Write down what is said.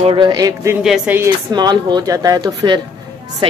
और एक दिन जैसे ही ये इस्तेमाल हो जाता है तो फिर सही।